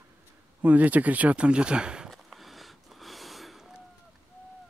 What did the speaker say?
Вон дети кричат там где-то.